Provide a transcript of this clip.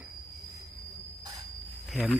แถม